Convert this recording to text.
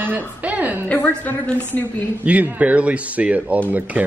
And it spins. It works better than Snoopy. You can barely see it on the camera.